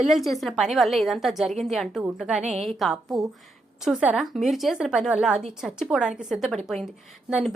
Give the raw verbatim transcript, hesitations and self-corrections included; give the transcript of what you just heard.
చెల్లెలు చేసిన పని వల్ల ఇదంతా జరిగింది అంటూ ఉండగానే ఇక అప్పు, చూసారా, మీరు చేసిన పని వల్ల అది చచ్చిపోవడానికి సిద్ధపడిపోయింది. దాన్ని.